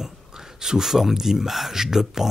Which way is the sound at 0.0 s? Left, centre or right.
Centre.